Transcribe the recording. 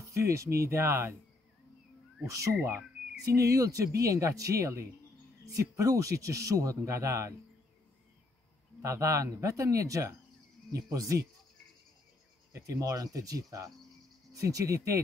Thyeshmi ideal. U shua, si një yll që bie nga qielli, si prushi që shuhet ngadalë. Ta dhanë vetëm një gjë, një pozitë, e t'i morën të gjitha. Sinqeritetin.